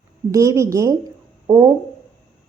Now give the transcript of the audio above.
ದೇವಿಗೆ ಓಂ.